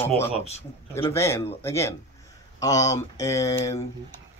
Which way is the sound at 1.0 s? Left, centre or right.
Centre.